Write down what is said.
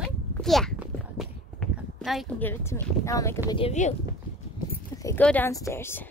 Yeah. Okay. Come. Now you can give it to me. Now I'll make a video of you. Okay, go downstairs.